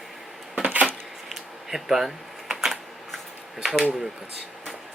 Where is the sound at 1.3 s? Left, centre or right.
Centre.